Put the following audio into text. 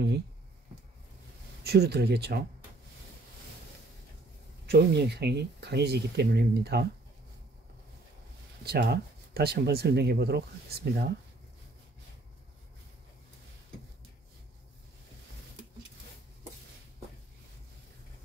줄어들겠죠. 조임 현상이 강해지기 때문입니다. 자, 다시 한번 설명해 보도록 하겠습니다.